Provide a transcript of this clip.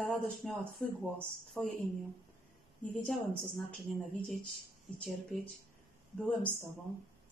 Radość miała twój głos, twoje imię. Nie wiedziałem, co znaczy nienawidzieć i cierpieć. Byłem z tobą.